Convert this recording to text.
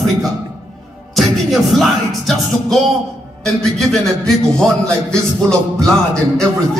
Africa, taking a flight just to go and be given a big horn like this full of blood and everything.